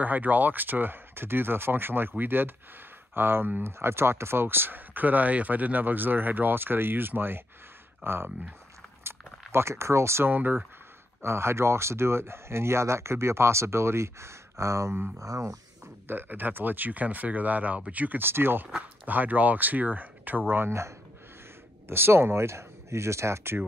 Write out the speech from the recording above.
Hydraulics to do the function like we did. I've talked to folks, could I, if I didn't have auxiliary hydraulics, could I use my bucket curl cylinder hydraulics to do it? And yeah, that could be a possibility. I'd have to let you kind of figure that out, but you could steal the hydraulics here to run the solenoid. You just have to